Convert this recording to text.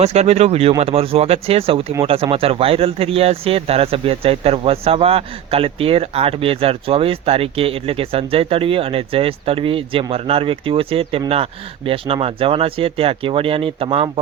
નમસ્કાર મિત્રો, વિડીયોમાં તમારું સ્વાગત છે. સૌથી મોટા સમાચાર વાયરલ થઈ રહ્યા છે. ધારાસભ્ય ચૈતર વસાવા કાલે 13/8/2024 તારીખે, એટલે કે સંજય તડવી અને જયેશ તડવી જે મરનાર વ્યક્તિઓ છે તેમના બેસનામાં જવાના છે. ત્યાં કેવડિયાની તમામ.